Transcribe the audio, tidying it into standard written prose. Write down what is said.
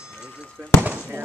What is this, Spencer?